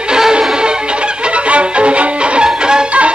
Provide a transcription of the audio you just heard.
(no speech)